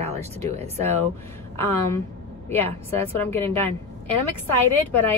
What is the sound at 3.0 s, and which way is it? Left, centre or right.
Speech, centre.